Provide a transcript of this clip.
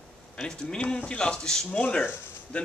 And if the minimum Tlast is smaller than